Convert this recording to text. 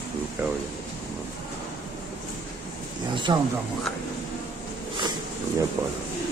Никого нет. Я сам домой ходил. Я понял.